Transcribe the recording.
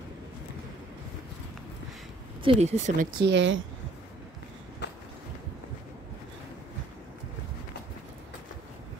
这里是什么街？